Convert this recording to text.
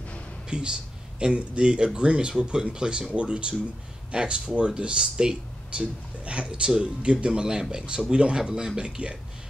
Peace. And the agreements were put in place in order to ask for the state to give them a land bank. So we don't have a land bank yet.